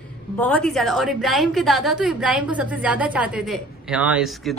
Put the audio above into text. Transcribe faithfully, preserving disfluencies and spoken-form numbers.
बहुत ही ज्यादा। और इब्राहिम के दादा तो इब्राहिम को सबसे ज्यादा चाहते थे। हाँ, इसके।